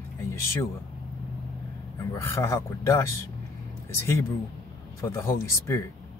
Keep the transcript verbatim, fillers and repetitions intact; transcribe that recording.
and Yeshua. And Ruach HaKodesh is Hebrew for the Holy Spirit.